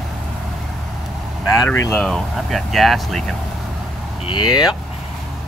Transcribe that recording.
Battery low. I've got gas leaking. Yep.